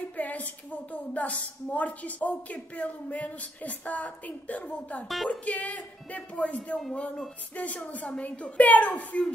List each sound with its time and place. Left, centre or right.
0.2 s a woman's voice: left
5.0 s speech: centre
5.3 s speech: left